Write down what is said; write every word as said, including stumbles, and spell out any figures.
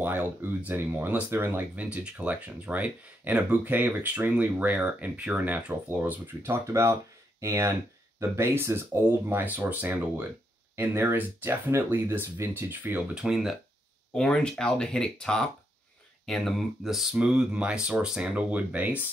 Wild ouds anymore, unless they're in like vintage collections, right? And a bouquet of extremely rare and pure natural florals, which we talked about. And the base is old Mysore sandalwood. And there is definitely this vintage feel between the orange aldehydic top and the, the smooth Mysore sandalwood base.